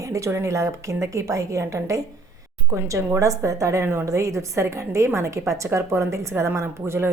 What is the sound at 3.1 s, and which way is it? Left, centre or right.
A woman's voice, right.